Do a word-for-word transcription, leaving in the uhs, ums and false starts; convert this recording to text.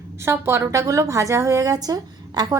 সব পরোটাগুলো ভাজা হয়ে গেছে। এখন।